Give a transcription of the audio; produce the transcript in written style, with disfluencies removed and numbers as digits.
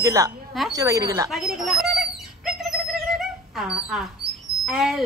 Gelak. Ha? Cuba bagi dia gelak. Bagi dia gelak. Ah, ah. L.